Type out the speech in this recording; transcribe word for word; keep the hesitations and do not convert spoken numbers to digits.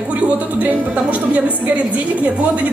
Курю вот эту дрянь, потому что у меня на сигарет денег нет. В Лондоне.